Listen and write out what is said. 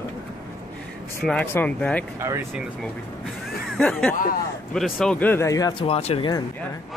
Snacks on deck. I already seen this movie. Wow. But it's so good that you have to watch it again. Yeah. Right?